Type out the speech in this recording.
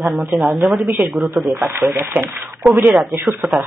প্রধানমন্ত্রী নরেন্দ্র মোদী বিশেষ গুরুত্ব দিয়ে কাজ করে যাচ্ছেন। কোভিডে রাজ্যে সুস্থতার।